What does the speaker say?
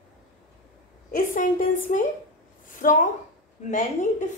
इस सेंटेंस में from many.